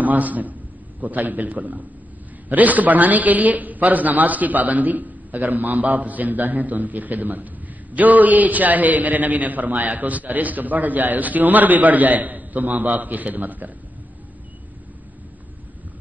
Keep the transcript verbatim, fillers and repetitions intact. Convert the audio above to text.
नमाज में कोताही बिल्कुल ना हो। रिज़्क बढ़ाने के लिए फर्ज नमाज की पाबंदी, अगर माँ बाप जिंदा हैं तो उनकी खिदमत। जो ये चाहे, मेरे नबी ने फरमाया कि उसका रिज़्क बढ़ जाए, उसकी उम्र भी बढ़ जाए, तो माँ बाप की खिदमत करे।